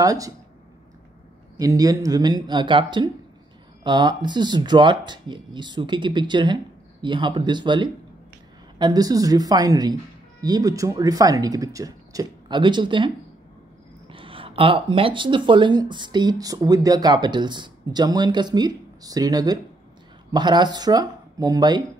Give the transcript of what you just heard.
Indian women captain. This is drought, ये सूखे की पिक्चर है यहाँ पर दिस वाले, and this is refinery, ये बच्चों रिफाइनरी की पिक्चर। चलिए आगे चलते हैं। Match the following states with their capitals. Jammu and Kashmir Srinagar, Maharashtra Mumbai.